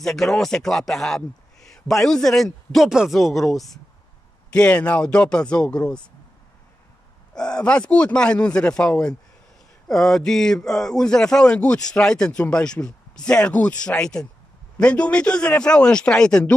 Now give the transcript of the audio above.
Diese große Klappe haben. Bei unseren doppelt so groß. Genau, doppelt so groß. Was gut machen unsere Frauen? Unsere Frauen gut streiten zum Beispiel. Sehr gut streiten. Wenn du mit unseren Frauen streiten, du